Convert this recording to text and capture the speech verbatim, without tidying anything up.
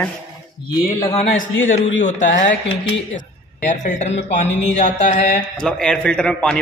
ये लगाना इसलिए ज़रूरी होता है क्योंकि एयर फिल्टर में पानी नहीं जाता है। मतलब एयर फिल्टर में पानी।